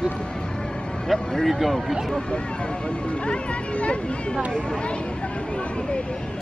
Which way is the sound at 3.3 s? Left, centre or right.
Left.